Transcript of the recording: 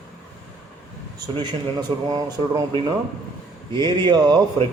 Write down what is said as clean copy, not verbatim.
சொல்யூஷனில் என்ன சொல்கிறோம் அப்படின்னா, ஏரியா ஆஃப்.